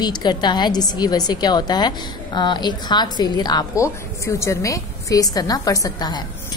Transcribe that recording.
करता है, जिसकी वजह से क्या होता है, एक हार्ट फेलियर आपको फ्यूचर में फेस करना पड़ सकता है।